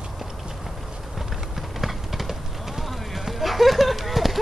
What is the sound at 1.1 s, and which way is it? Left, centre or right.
Clip-clop, centre.